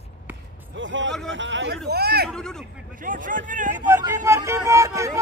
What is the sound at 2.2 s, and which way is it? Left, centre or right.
Speech, centre.